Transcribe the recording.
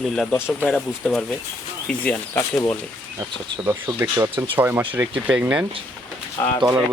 আলহামদুলিল্লাহ, দর্শক ভাইরা বুঝতে পারবে ফিজিয়ান কাকে বলে। আচ্ছা আচ্ছা, দর্শক দেখতে পাচ্ছেন 6 মাসের একটি প্রেগনেন্ট। আর তলার।